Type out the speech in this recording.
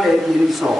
的人数。